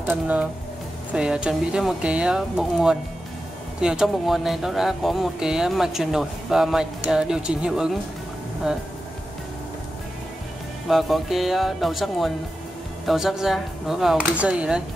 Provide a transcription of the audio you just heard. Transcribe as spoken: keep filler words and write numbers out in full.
Cần phải chuẩn bị thêm một cái bộ nguồn. Thì ở trong bộ nguồn này nó đã có một cái mạch chuyển đổi và mạch điều chỉnh hiệu ứng. Đấy. Và có cái đầu jack nguồn, đầu jack ra nối vào cái dây ở đây.